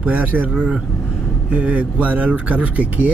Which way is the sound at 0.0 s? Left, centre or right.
Right.